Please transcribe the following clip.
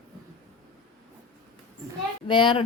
വേറെ.